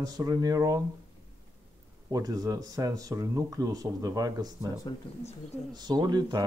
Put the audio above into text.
Sensory neuron. What is the sensory nucleus of the vagus nerve? Solitary.